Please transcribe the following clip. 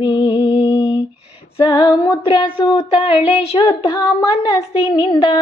ಸಮುದ್ರ ಸುತಳೆ ಶುದ್ಧ ಮನಸ್ಸಿನಿಂದ.